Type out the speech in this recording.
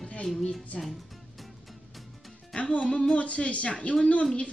不太容易粘。然后我们目测一下，因为糯米粉。